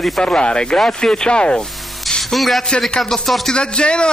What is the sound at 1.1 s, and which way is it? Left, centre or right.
Speech, left.